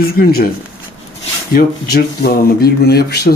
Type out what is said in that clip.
Düzgünce cırtlarını birbirine yapıştır.